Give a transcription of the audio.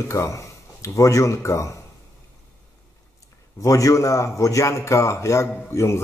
Wodziōnka. Wodziōna, wodzianka, jak jōm